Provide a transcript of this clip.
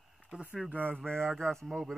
There's a few guns, man. I got some more, but